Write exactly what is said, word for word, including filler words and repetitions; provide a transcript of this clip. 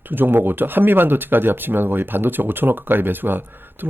두 종목 오천, 한미반도체까지 합치면 거의 반도체 오천억 가까이 매수가 들어.